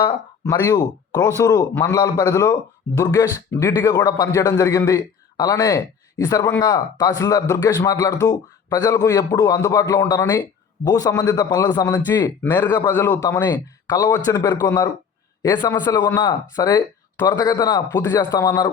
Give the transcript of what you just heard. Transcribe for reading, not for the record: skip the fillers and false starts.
మరియు క్రోసూరు మండలాల పరిధిలో దుర్గేష్ డీటీగా కూడా పనిచేయడం జరిగింది. అలానే ఈ సందర్భంగా తహసీల్దార్ దుర్గేష్ మాట్లాడుతూ ప్రజలకు ఎప్పుడూ అందుబాటులో ఉంటానని, భూ సంబంధిత పనులకు సంబంధించి నేరుగా ప్రజలు తమని కలవచ్చని పేర్కొన్నారు. ఏ సమస్యలు ఉన్నా సరే త్వరితగతిన పూర్తి చేస్తామన్నారు.